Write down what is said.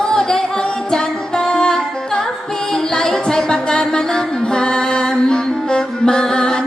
ได้ไอ้จันตากับวิไล ชัยปราการมานั่งถาม มา